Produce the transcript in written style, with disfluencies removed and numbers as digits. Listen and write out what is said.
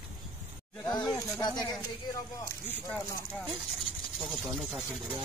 Toko Bano.